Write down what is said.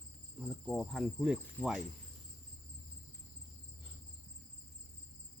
มะละกอพันธุ์ภูเหล็กไฟ